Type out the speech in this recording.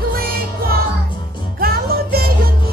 Голубей.